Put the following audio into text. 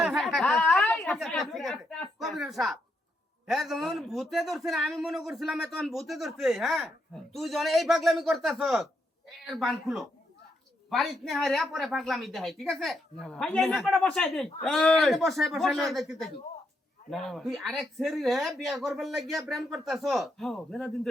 ঠিক আছে, ঠিক আছে। কবিরাজ সাহেব, হ্যাঁ, যখন ভূতে ধরছে না, আমি মনে করছিলাম এখন ভূতে ধরছে। হ্যাঁ, তুই যখন এই পাগলামি করতাছ, এর বান খুলো, বাড়িতে নেহারিয়া পরে পাগলামি দেখাই, ঠিক আছে? ভাই, এই কটা বসাই দেই। এই বসায় বসায় লয়ে দেখতে দেখি। না না। তুই আরেক শরীরে বিয়া করবার লাগিয়া প্রেম করতাছ। হ্যাঁ, মেলা দিন।